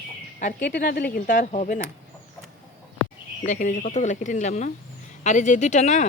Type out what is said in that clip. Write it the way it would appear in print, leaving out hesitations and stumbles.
আর কেটে না দিলে কিন্তু আর হবে না। দেখেন এই যে কতগুলো কেটে নিলাম না। আর এই যে দুইটা না।